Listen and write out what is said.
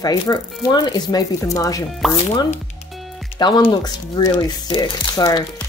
Favorite one is maybe the Majin Buu one. That one looks really sick. So